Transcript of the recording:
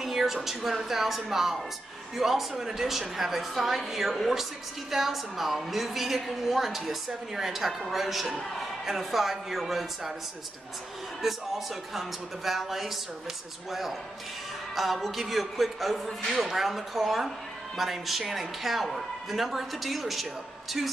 Years or 200,000 miles. You also, in addition, have a 5-year or 60,000 mile new vehicle warranty, a 7-year anti-corrosion, and a 5-year roadside assistance. This also comes with a valet service as well. We'll give you a quick overview around the car. My name is Shannon Cowart. The number at the dealership,